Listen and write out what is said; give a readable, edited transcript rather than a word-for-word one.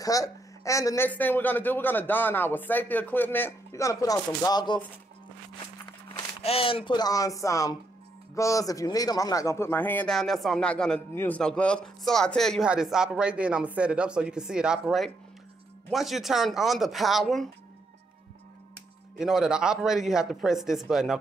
Cut. And the next thing we're going to do, we're going to don our safety equipment. You're going to put on some goggles and put on some gloves if you need them. I'm not going to put my hand down there, so I'm not going to use no gloves. So I tell you how this operates, then I'm going to set it up so you can see it operate. Once you turn on the power, in order to operate it, you have to press this button.